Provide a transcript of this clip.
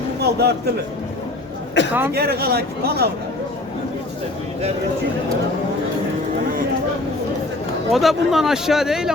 Bu mal dartılı. Tam. Geri kalan ki palavra. O da bundan aşağı değil.